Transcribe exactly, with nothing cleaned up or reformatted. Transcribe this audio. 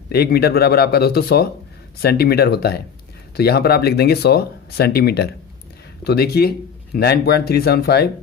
एक मीटर बराबर आपका दोस्तों सौ सेंटीमीटर होता है, तो यहाँ पर आप लिख देंगे सौ सेंटीमीटर। तो देखिए nine point three seven five।